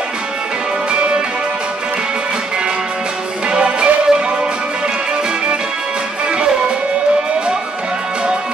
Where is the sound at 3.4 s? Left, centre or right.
Right.